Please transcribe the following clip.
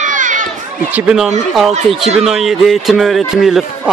2016-2017 eğitim öğretim yılı.